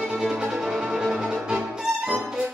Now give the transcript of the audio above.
(no speech)